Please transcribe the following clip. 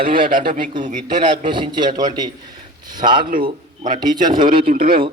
చదివే అంటే మీకు విద్యను అభ్యసించేటువంటి సార్లు మన టీచర్స్ ఎవరైతే ఉంటారో.